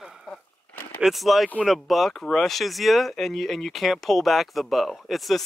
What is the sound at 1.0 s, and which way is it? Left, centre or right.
Speech, centre.